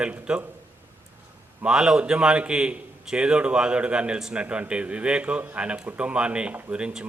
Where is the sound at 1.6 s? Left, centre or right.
Centre.